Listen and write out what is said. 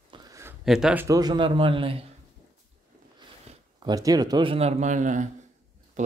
Этаж тоже нормальный. Квартира тоже нормальная.